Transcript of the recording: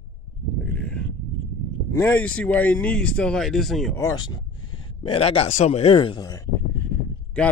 Look at that. Now you see why you need stuff like this in your arsenal. Man, I got some of everything. Got